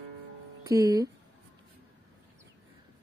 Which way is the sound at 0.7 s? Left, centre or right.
Centre.